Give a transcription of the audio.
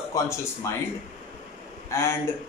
Subconscious mind and